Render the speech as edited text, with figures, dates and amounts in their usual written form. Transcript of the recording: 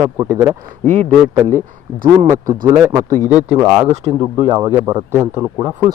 ಕೊಟ್ಟಿದ್ದಾರೆ. ಈ ಡೇಟಲ್ಲಿ ಜೂನ್ ಮತ್ತು ಜುಲೈ ಮತ್ತು ಇದೇ ತಿಂಗಳು ಆಗಸ್ಟಿನ ದುಡ್ಡು ಯಾವಾಗ ಬರುತ್ತೆ ಅಂತಲೂ ಕೂಡ ಫುಲ್.